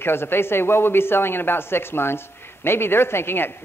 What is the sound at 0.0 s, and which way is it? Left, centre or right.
Speech, left.